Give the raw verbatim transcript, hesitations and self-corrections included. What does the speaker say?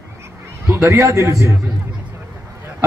તું દરિયા દિલ છે.